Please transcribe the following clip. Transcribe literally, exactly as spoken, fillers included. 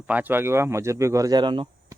પાંચ વાગ્યા, મજૂર બી ઘર જવાનો.